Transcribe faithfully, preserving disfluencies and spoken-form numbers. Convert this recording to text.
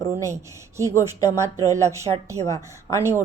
नये, ही गोष्ट मात्र लक्षात ठेवा. आणि.